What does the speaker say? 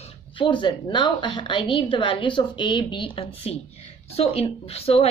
4z. Now I need the values of A, B and C. So I